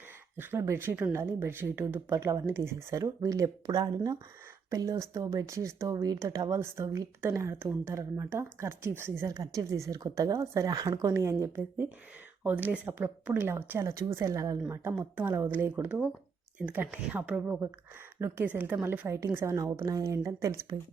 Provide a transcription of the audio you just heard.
యాక్చువల్గా బెడ్షీట్ ఉండాలి, బెడ్షీట్ దుప్పట్లు అవన్నీ తీసేస్తారు. వీళ్ళు ఎప్పుడు ఆడినా పిల్లోస్తో, బెడ్షీట్స్తో, వీటితో, టవల్స్తో, వీటితోనే ఆడుతూ ఉంటారనమాట. కర్చీఫ్స్ తీసారు కొత్తగా. సరే ఆడుకొని అని చెప్పేసి వదిలేసి అప్పుడప్పుడు ఇలా వచ్చి అలా చూసి వెళ్ళాలన్నమాట. మొత్తం అలా వదిలేయకూడదు, ఎందుకంటే అప్పుడప్పుడు ఒక లుక్ వేసి వెళ్తే మళ్ళీ ఫైటింగ్స్ ఏమైనా అవుతున్నాయి ఏంటని తెలిసిపోయింది.